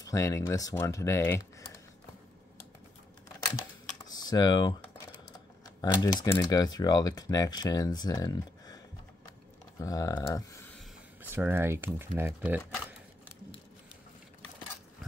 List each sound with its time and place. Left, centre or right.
0.0 s speech: centre
4.1 s speech: centre
5.8 s speech: centre
9.8 s speech: centre
11.3 s speech: centre